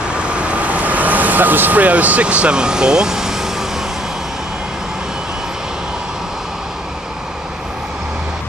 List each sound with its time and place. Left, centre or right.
0.2 s vehicle: right